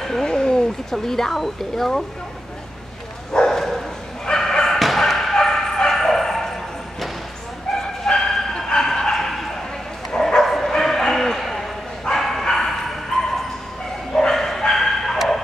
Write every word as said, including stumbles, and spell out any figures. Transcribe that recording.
Oh, get to lead out, Dale.